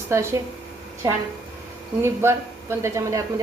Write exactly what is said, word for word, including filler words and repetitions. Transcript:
मस्त असे छान निब्बर, पण त्याच्यामध्ये आतमध्ये.